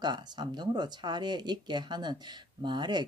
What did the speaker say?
3등으로 차려입게 하는 말의.